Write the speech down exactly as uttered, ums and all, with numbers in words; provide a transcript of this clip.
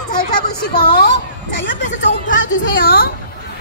잘 잡으시고, 자, 옆에서 조금 도와주세요.